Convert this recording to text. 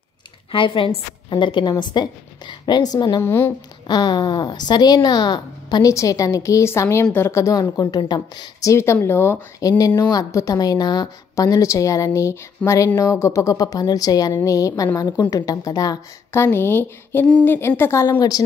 Hi friends, అందరికీ నమస్తే. Friends, మనము సరైన పని చేయటానికి సమయం దొరకదు అనుకుంటుంటాం. జీవితంలో ఎన్నెన్నో అద్భుతమైన పనులు చేయాలని, మరెన్నో గొప్ప గొప్ప పనులు చేయాలని మనం అనుకుంటుంటాం కదా. కానీ ఎంతకాలం గడిచినా.